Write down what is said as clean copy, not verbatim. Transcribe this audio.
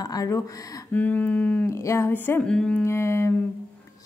আৰু এয়া হৈছে।